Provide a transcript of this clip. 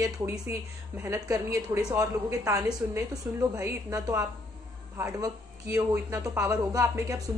है, थोड़ी सी मेहनत करनी है, थोड़े से और लोगों के ताने सुनने, तो सुन लो भाई। इतना तो आप हार्डवर्क किए हो, इतना तो पावर होगा आप में कि आप सुन।